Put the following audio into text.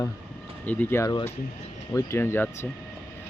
এদিকে আরও আছে, ওই ট্রেন যাচ্ছে।